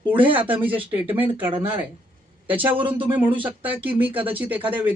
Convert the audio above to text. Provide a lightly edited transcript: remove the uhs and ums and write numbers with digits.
पुढे आता मी जे स्टेटमेंट करणार आहे त्याच्यावरून तुम्ही म्हणू शकता की मी कदाचित एखाद्या.